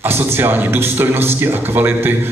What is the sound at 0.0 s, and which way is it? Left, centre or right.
A man's voice, right.